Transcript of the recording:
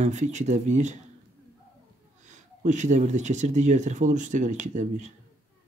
Mənfi 2-də 1. Bu 2-də 1 də keçir. Digər tərəfə olur, üstəgəl 2-də 1.